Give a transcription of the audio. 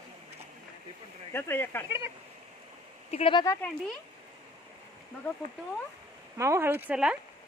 त्याचा एक काढ. तिकडे बघा कॅन्डी, बघा फोटो. माऊ, हळूच चला.